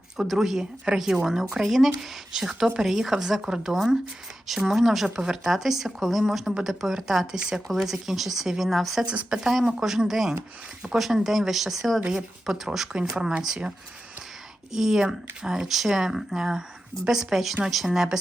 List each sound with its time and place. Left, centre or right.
0.3 s speech: centre
1.6 s speech: centre
5.0 s speech: centre
9.3 s speech: centre
12.9 s speech: right
14.7 s speech: centre
17.9 s speech: centre